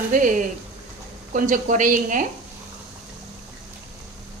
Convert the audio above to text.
வந்து கொஞ்சம் குறையுங்க.